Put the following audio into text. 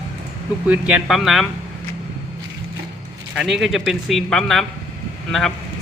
ลูกปืนแกนปั๊มน้ำ อันนี้ก็จะเป็นซีลปั๊มน้ำนะครับ